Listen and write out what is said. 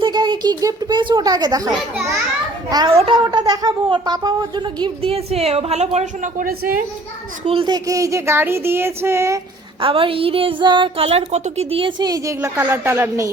থেকে আগে কি গিফট পেয়েছো ওটা আগে দেখাও। হ্যাঁ, ওটা ওটা দেখাবো। ওর পাপা ওর জন্য গিফট দিয়েছে, ও ভালো পড়াশোনা করেছে স্কুল থেকে। এই যে গাড়ি দিয়েছে, আবার ইরেজার, কালার কত কি দিয়েছে। এই যে এগুলা কালার টালার নেই।